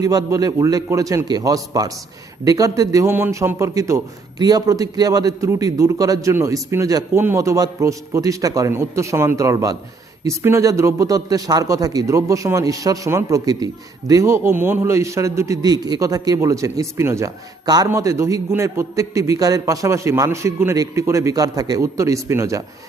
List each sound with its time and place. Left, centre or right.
0.0 s a man's voice: centre